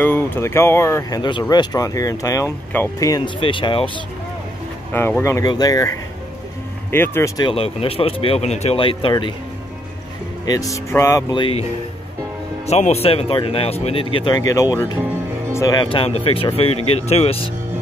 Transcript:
Go to the car, and there's a restaurant here in town called Penn's Fish House. We're gonna go there if they're still open. They're supposed to be open until 8:30. It's almost 7:30 now, so we need to get there and get ordered so they'll have time to fix our food and get it to us.